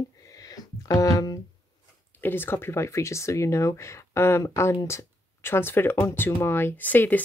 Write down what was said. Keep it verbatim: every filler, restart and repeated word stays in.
Um, it is copyright free, just so you know, um, and transferred it onto my Say This.